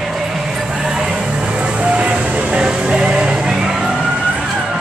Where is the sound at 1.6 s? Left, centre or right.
Right.